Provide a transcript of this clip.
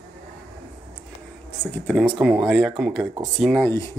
Entonces aquí tenemos como área como que de cocina y